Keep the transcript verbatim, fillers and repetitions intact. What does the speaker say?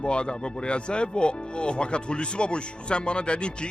Bu adamı buraya Seyfo. Oh. Fakat Hulusi Babuş, sen bana dedin ki.